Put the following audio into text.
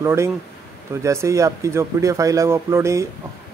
Uploading. तो जैसे ही आपकी जो PDF file है वो अपलोडिंग।